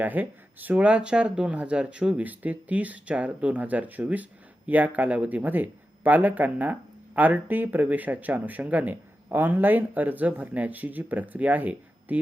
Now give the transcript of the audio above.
आहे. 16/4/2024 ते 30/4/2024 या कालावधीमध्ये पालकांना RTE प्रवेशाच्या अनुषंगाने ऑनलाईन अर्ज भरण्याची जी प्रक्रिया आहे ती.